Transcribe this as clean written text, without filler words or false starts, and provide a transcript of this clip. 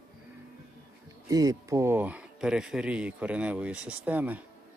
І по периферії кореневої системи.